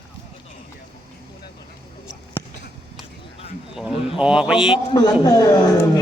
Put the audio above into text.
ออกไปอีก เหมือนเดิม